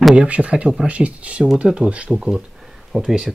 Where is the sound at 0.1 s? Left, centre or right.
Centre.